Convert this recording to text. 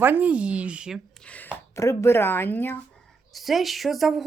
Їжі, прибирання, все що завгодно.